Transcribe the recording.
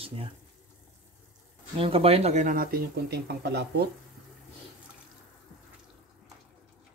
Niya. Ngayon kabayan, lagay na natin yung kunting pangpalapot.